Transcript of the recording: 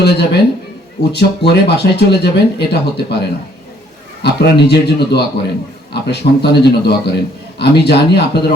চলে যাবেন, উৎসব করে বাসায় চলে যাবেন, এটা হতে পারে না। আপনারা নিজের জন্য দোয়া করেন, আপনার সন্তানের জন্য দোয়া করেন। আমি জানি আপনাদের।